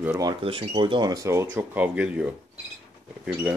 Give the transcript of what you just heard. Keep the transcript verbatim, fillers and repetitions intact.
Arkadaşım koydu ama mesela o çok kavga ediyor. Birbirlerine.